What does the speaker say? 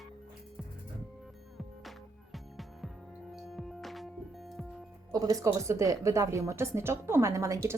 Обов'язково сюди видавлюємо чесничок, ну, у мене маленький.